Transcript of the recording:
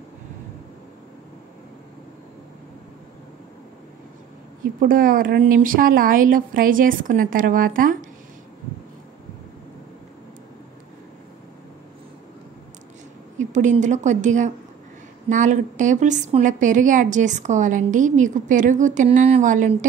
ఇప్పుడు 2 నిమిషాలు ఆయిల్లో ఫ్రై చేసుకున్న తర్వాత ఇప్పుడు ఇందులో కొద్దిగా 4 టేబుల్ స్పూన్ల పెరుగు యాడ్ చేసుకోవాలండి. మీకు పెరుగు తినని వాళ్ళు ఉంటే.